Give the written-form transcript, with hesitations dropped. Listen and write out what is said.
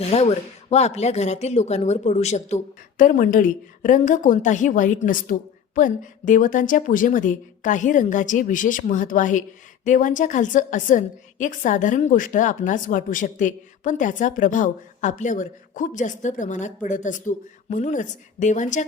घरावर व आपल्या घरातील लोकांवर पडू शकतो. तर मंडळी, रंग कोणताही वाईट नसतो, पण देवतांच्या पूजेमध्ये काही रंगाचे विशेष महत्त्व आहे. देवांच्या खालचं आसन एक साधारण गोष्ट आपणास वाटू शकते, पण त्याचा प्रभाव आपल्यावर खूप जास्त प्रमाणात पडत असतो. म्हणूनच देवांच्या